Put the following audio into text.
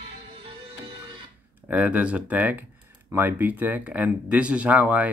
There's a tag, my BTEC, and this is how I